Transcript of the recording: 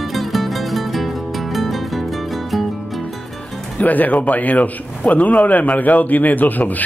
Gracias, compañeros. Cuando uno habla de mercado tiene dos opciones.